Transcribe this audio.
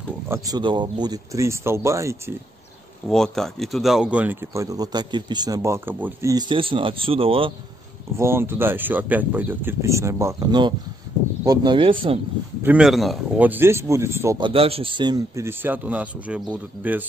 Отсюда будет три столба идти. Вот так. И туда угольники пойдут. Вот так кирпичная балка будет. И, естественно, отсюда вон туда еще опять пойдет кирпичная балка. Но под навесом примерно вот здесь будет столб, а дальше 7,50 у нас уже будут без.